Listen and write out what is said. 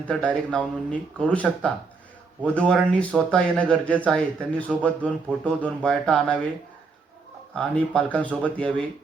Direct नावनोंदणी करू शकता. वधूवरांनी स्वतः येणं गरजेचं आहे. त्यांनी सोबत दोन फोटो, दोन बायोडाटा आणावे आणि पालकांसोबत यावे.